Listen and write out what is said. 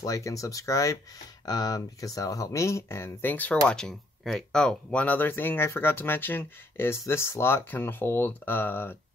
Like and subscribe, because that'll help me, and thanks for watching. Right. Oh, one other thing I forgot to mention is this slot can hold